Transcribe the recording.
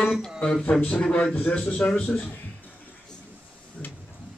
From Citywide Disaster Services.